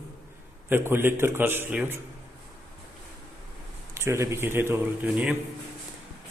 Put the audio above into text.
Ve kolektör karşılıyor. Şöyle bir geriye doğru döneyim.